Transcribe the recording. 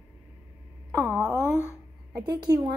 Aw, I think he wants.